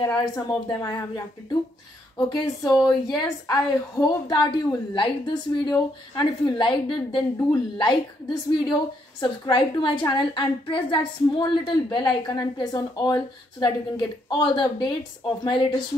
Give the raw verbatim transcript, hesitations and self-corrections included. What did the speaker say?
There are some of them I have reacted to. Okay, so yes, I hope that you liked this video, and if you liked it, then do like this video, subscribe to my channel, and press that small little bell icon and press on all so that you can get all the updates of my latest.